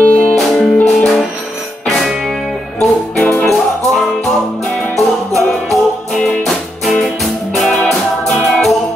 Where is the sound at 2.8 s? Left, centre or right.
Centre.